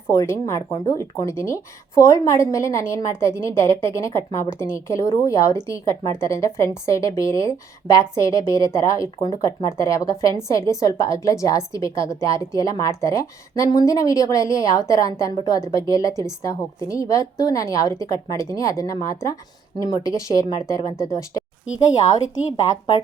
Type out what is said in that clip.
Folding ಮಾಡಿಕೊಂಡು ಇಟ್ಕೊಂಡಿದ್ದೀನಿ. Fold ಮಾಡಿದ್ಮೇಲೆ ನಾನು ಏನು ಮಾಡ್ತಾಯಿದ್ದೀನಿ, ಡೈರೆಕ್ಟಾಗೇ ಕಟ್ ಮಾಡಿಬಿಡ್ತೀನಿ. ಕೆಲವರು ಯಾವ ರೀತಿ ಕಟ್ ಮಾಡ್ತಾರೆ ಅಂದರೆ ಫ್ರಂಟ್ ಸೈಡೇ ಬೇರೆ, ಬ್ಯಾಕ್ ಸೈಡೇ ಬೇರೆ ಥರ ಇಟ್ಕೊಂಡು ಕಟ್ ಮಾಡ್ತಾರೆ. ಆವಾಗ ಫ್ರಂಟ್ ಸೈಡ್ಗೆ ಸ್ವಲ್ಪ ಅಗಲ ಜಾಸ್ತಿ ಬೇಕಾಗುತ್ತೆ, ಆ ರೀತಿ ಎಲ್ಲ ಮಾಡ್ತಾರೆ. ನಾನು ಮುಂದಿನ ವೀಡಿಯೋಗಳಲ್ಲಿ ಯಾವ ಥರ ಅಂತ ಅಂದ್ಬಿಟ್ಟು ಅದ್ರ ಬಗ್ಗೆ ಎಲ್ಲ ತಿಳಿಸ್ತಾ ಹೋಗ್ತೀನಿ. ಇವತ್ತು ನಾನು ಯಾವ ರೀತಿ ಕಟ್ ಮಾಡಿದ್ದೀನಿ ಅದನ್ನು ಮಾತ್ರ ನಿಮ್ಮೊಟ್ಟಿಗೆ ಶೇರ್ ಮಾಡ್ತಾ ಇರುವಂಥದ್ದು ಅಷ್ಟೇ. ಈಗ ಯಾವ ರೀತಿ ಬ್ಯಾಕ್ ಪಾರ್ಟ್.